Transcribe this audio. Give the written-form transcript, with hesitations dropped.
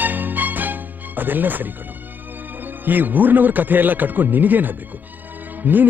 ಅದೆಲ್ಲ ಸರಿ ಕಣೋ, ಈ ಊರ್ನವ್ರ ಕಥೆ ಎಲ್ಲ ಕಟ್ಕೊಂಡು ನಿನಗೇನಾಗ್ಬೇಕು? ನೀನ್